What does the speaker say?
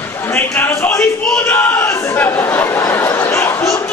The Mexicanos, oh, he fooled us! Yeah, puto.